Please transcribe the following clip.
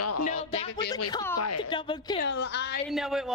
No, that was a cop double kill. I know it was.